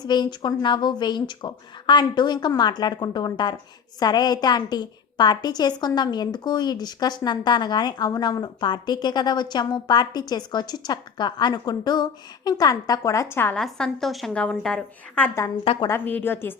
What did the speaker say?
వేయించుకుంటున్నావు, వేయించుకో అంటూ ఇంకా మాట్లాడుకుంటూ ఉంటారు. సరే అయితే ఆంటీ పార్టీ చేసుకుందాం, ఎందుకు ఈ డిస్కషన్ అంతా అనగానే అవునవును పార్టీకే కదా వచ్చాము, పార్టీ చేసుకోవచ్చు చక్కగా అనుకుంటూ ఇంకా అంతా కూడా చాలా సంతోషంగా ఉంటారు. అదంతా కూడా వీడియో తీస్తారు.